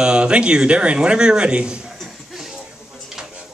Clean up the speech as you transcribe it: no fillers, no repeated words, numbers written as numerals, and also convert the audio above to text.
Thank you, Darren. Whenever you're ready.